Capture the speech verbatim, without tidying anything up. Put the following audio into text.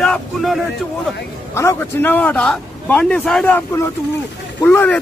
ఆపుకున్నాను వచ్చి ఊద అని ఒక చిన్న మాట, బండి సైడ్ ఆపుకుని వచ్చి పుల్ల.